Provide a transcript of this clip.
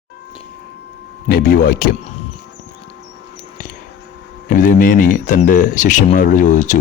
നബി വാക്യം. നബി തിരുമേനി തന്റെ ശിഷ്യന്മാരോട് ചോദിച്ചു.